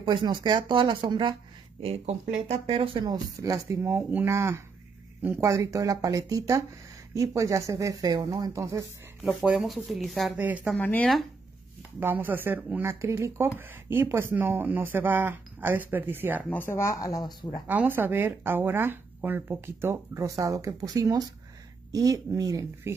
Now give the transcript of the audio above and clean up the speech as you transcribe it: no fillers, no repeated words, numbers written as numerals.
Pues nos queda toda la sombra completa, pero se nos lastimó un cuadrito de la paletita y pues ya se ve feo, ¿no? Entonces lo podemos utilizar de esta manera. Vamos a hacer un acrílico y pues no se va a desperdiciar, no se va a la basura. Vamos a ver ahora con el poquito rosado que pusimos y miren, fíjense.